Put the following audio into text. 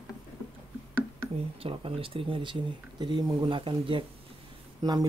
Ini colokan listriknya di sini. Jadi menggunakan jack 6